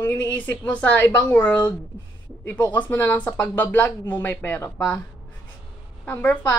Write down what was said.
Iniisip mo sa ibang world, i-focus mo na lang sa pagbablog mo, may pera pa. Number 5.